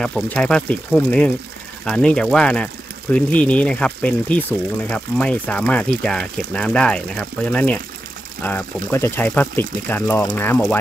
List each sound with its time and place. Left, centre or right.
0.0 s speech: centre